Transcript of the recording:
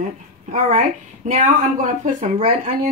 All right, now I'm going to put some red onion.